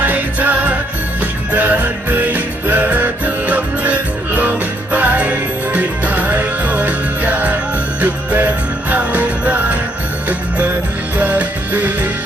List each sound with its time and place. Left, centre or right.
0.0 s music: right
11.2 s music: right